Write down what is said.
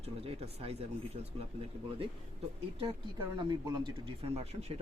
চলে যায়। এটা সাইজ এবং ডিটেলসগুলো আপনাদেরকে বলে দিই। তো এটা কি কারণে আমি বললাম যে একটু ডিফারেন্ট ভার্সন, সেটা।